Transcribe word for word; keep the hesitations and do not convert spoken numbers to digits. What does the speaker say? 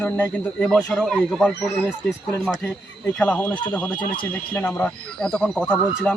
নেয় কিন্তু এবছরও এই গোপালপুর এমএসকে স্কুলের মাঠে এই খেলা অনুষ্ঠিত হতে চলেছে। দেখছিলেন, আমরা এতক্ষণ কথা বলছিলাম।